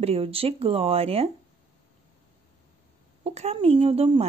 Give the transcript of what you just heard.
De glória o caminho do